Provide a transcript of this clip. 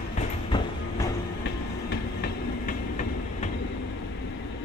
(no speech)